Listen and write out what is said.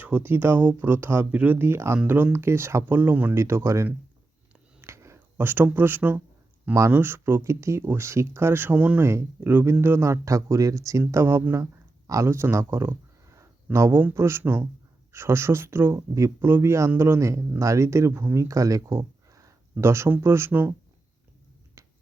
সতীদাহ প্রথা বিরোধী আন্দোলনকে সাফল্যমণ্ডিত করেন। অষ্টম প্রশ্ন, মানুষ, প্রকৃতি ও শিক্ষার সমন্বয়ে রবীন্দ্রনাথ ঠাকুরের চিন্তাভাবনা আলোচনা করো। নবম প্রশ্ন, সশস্ত্র বিপ্লবী আন্দোলনে নারীদের ভূমিকা লেখো। দশম প্রশ্ন।